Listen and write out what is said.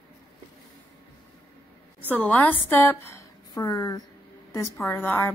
So the last step for this part of the eye